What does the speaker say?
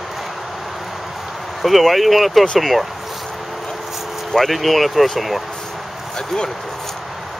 Jose, why do you want to throw some more? Why didn't you want to throw some more? I do want to throw.